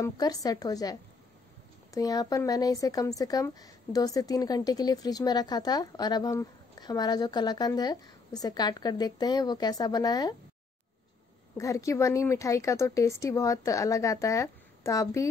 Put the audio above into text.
कर सेट हो जाए। तो यहाँ पर मैंने इसे कम से कम 2 से 3 घंटे के लिए फ्रिज में रखा था और अब हम हमारा जो कलाकंद है उसे काट कर देखते हैं वो कैसा बना है। घर की बनी मिठाई का तो टेस्ट ही बहुत अलग आता है, तो आप भी।